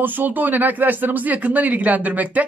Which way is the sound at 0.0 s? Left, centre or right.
Right.